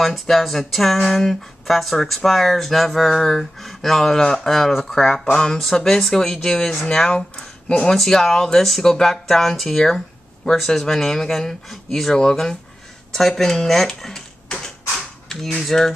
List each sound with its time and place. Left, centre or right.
0.0 s speech: centre
7.9 s speech: centre
15.2 s speech: centre